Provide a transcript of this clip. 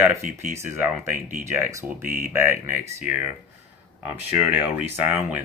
Got a few pieces. I don't think Djax will be back next year. I'm sure they'll re-sign